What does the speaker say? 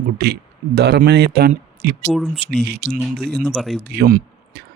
കുട്ടി ധർമ്മനെ താൻ ഇപ്പോഴും സ്നേഹിക്കുന്നുണ്ട് എന്ന് പറയുകയും.